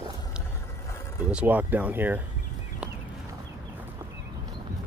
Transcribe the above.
But let's walk down here.